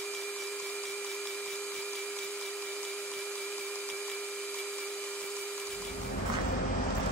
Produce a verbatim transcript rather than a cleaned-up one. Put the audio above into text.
(no speech)